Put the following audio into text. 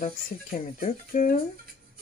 Sirkemi döktüm.